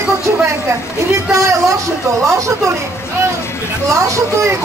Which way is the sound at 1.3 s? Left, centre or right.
Right.